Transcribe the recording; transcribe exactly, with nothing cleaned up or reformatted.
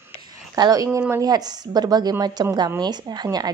Kalau ingin melihat berbagai macam gamis, hanya